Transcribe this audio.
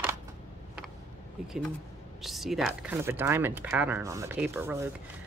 You can see that kind of a diamond pattern on the paper, really.